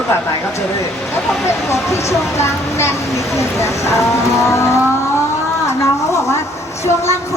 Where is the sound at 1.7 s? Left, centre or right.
Left.